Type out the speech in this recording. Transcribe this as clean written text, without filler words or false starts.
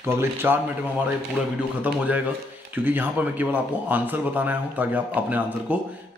तो अगले 4 मिनट में हमारा ये पूरा वीडियो खत्म हो जाएगा, क्योंकि यहाँ पर मैं केवल आपको आंसर बताना आया हूँ ताकि आप अपने आंसर को।